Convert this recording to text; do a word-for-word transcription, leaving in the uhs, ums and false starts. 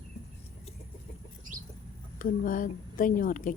เพิ่นว่าแต่ยอดก็